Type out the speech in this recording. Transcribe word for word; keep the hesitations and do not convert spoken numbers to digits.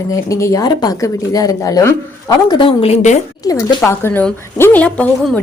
நீங்க யாரை பார்க்க வேண்டியதா இருந்தாலும் அவங்க தான் உங்களை இந்த வீட்டுல வந்து பார்க்கணும், நீங்களா போக முடியும்.